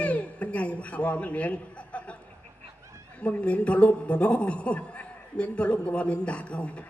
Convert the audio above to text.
มันใหญ่บ่ บ่มันเหม็น มันเหม็นพะลมบ่เนาะ เหม็นพะลมก็ว่าเหม็นดากเอา